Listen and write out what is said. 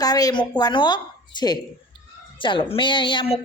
આવે એ મૂકવાનો છે. ચાલો, મેં અહીંયા.